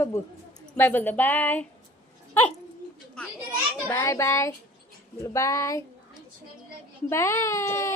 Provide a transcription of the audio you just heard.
बाबू bye बोल दो, bye bye bye बोलो, बाय बाय।